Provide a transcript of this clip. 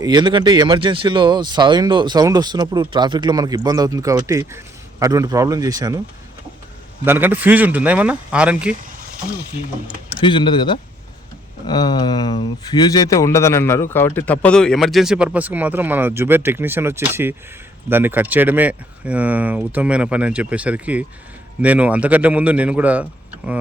ఎందుకంటే ఎమర్జెన్సీలో సౌండ్ వస్తున్నప్పుడు ట్రాఫిక్లో మనకి ఇబ్బంది అవుతుంది కాబట్టి అటువంటి ప్రాబ్లం చేశాను. దానికంటే ఫ్యూజ్ ఉంటుందా ఏమన్నా? ఆర్ఎన్కి ఫ్యూజ్ ఉండదు కదా, ఫ్యూజ్ అయితే ఉండదని అన్నారు కాబట్టి తప్పదు. ఎమర్జెన్సీ పర్పస్కి మాత్రం మన జుబేర్ టెక్నీషియన్ వచ్చేసి దాన్ని కట్ చేయడమే ఉత్తమమైన పని అని చెప్పేసరికి నేను అంతకంటే ముందు నేను కూడా